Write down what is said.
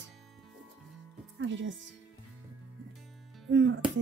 I just